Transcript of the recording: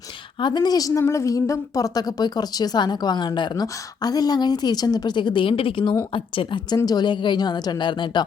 അതിനുശേഷം നമ്മൾ വീണ്ടും പുറത്തൊക്കെ പോയി കുറച്ച് സാധനമൊക്കെ വാങ്ങാനുണ്ടായിരുന്നു. അതെല്ലാം കഴിഞ്ഞ് തിരിച്ചു വന്നപ്പോഴത്തേക്ക് ദേണ്ടിരിക്കുന്നു അച്ഛൻ. അച്ഛൻ ജോലിയൊക്കെ കഴിഞ്ഞ് വന്നിട്ടുണ്ടായിരുന്നു കേട്ടോ.